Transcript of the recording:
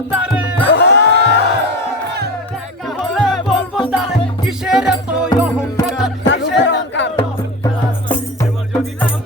তারে, দেখা হলে বলবো তারে, কিসের এত অহংকার, কিসের অহংকার? এবার যদি।